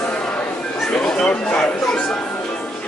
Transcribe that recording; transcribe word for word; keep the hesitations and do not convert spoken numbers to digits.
Şöyle dört tane.